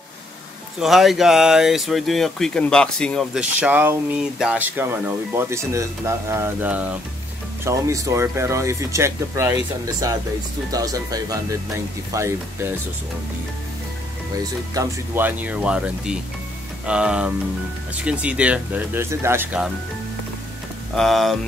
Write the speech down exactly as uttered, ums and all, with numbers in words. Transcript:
So hi guys, we're doing a quick unboxing of the Xiaomi Dashcam. Ano, we bought this in the uh, the Xiaomi store, pero if you check the price on Lazada, it's two thousand five hundred ninety-five pesos only. Okay, so it comes with one year warranty. Um, as you can see there, there there's the dashcam. Um,